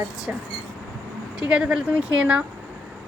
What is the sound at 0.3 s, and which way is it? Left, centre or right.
A woman's voice, centre.